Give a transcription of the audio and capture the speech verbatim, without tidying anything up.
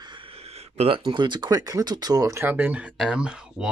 But that concludes a quick little tour of cabin M one.